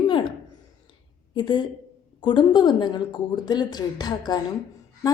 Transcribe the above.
വേണം. ഇത് കുടുംബ ബന്ധങ്ങൾ കൂടുതൽ ദൃഢമാക്കാനും.